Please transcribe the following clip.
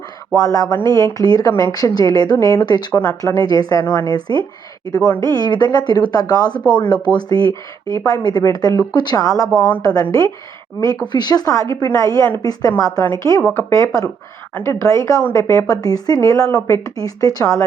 వాళ్ళు అవన్నీ ఏం క్లియర్గా మెన్షన్ చేయలేదు, నేను తెచ్చుకొని అట్లనే చేశాను అనేసి. ఇదిగోండి ఈ విధంగా తిరుగుతా గాజు బౌల్లో పోసి టీపాయ్ మీద పెడితే లుక్ చాలా బాగుంటుందండి. మీకు ఫిషెస్ ఆగిపోయినాయి అనిపిస్తే మాత్రానికి ఒక పేపరు, అంటే డ్రైగా ఉండే పేపర్ తీసి నీళ్ళల్లో పెట్టి తీస్తే చాలా.